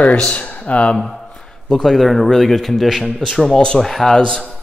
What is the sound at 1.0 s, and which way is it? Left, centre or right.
Speech, centre.